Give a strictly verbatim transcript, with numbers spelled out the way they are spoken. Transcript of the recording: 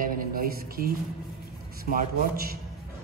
Eine Noisekey smartwatch.